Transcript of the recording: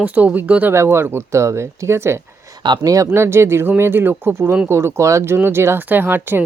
সমস্ত অভিজ্ঞতা ব্যবহার করতে হবে, ঠিক আছে? আপনি আপনার যে দীর্ঘমেয়াদী লক্ষ্য পূরণ করার জন্য যে রাস্তায় হাঁটছেন।